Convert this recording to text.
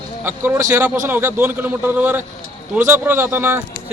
अक्कलकोट शहरापासून अवघ्या 2 किलोमीटरवर तुळजापूर जाताना.